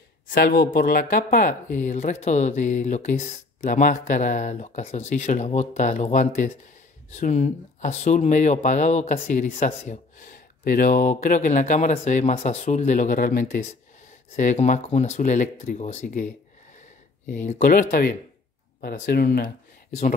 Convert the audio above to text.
Salvo por la capa, el resto de lo que es la máscara, los calzoncillos, las botas, los guantes, es un azul medio apagado, casi grisáceo. Pero creo que en la cámara se ve más azul de lo que realmente es. Se ve más como un azul eléctrico, así que el color está bien. Para hacer una... Es un